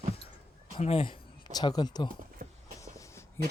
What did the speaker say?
하나의 작은 또 이게.